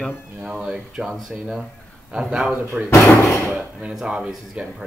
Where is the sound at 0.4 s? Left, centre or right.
Centre.